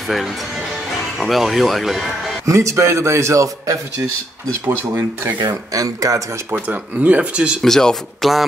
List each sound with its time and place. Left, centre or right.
1.1 s speech: centre
2.4 s speech: right
4.6 s speech: right
5.4 s speech: right
6.7 s speech: right
7.6 s speech: centre